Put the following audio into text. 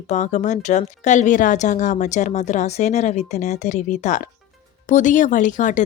ஆகும் என்று கல்வி ராஜாங்க அமைச்சர் மதுரா சேனரவித்தன தெரிவித்தார். புதிய வழிகாட்டு.